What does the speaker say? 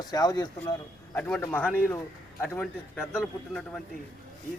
సేవ చేస్తున్నారు. అటువంటి మహనీయులు, అటువంటి పెద్దలు పుట్టినటువంటి ఈ